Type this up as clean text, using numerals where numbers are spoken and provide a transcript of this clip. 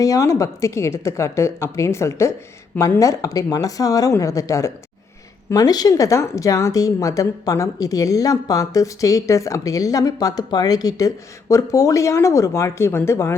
உண்மையான பக்திக்கு எடுத்துக்காட்டு அப்படின்னு சொல்லிட்டு மன்னர் அப்படி மனசார உணர்ந்துட்டார். மனுஷங்க தான் ஜாதி, மதம், பணம் இது எல்லாம் பார்த்து, ஸ்டேட்டஸ் அப்படி எல்லாமே பார்த்து பழகிட்டு ஒரு போலியான ஒரு வாழ்க்கையை வந்து.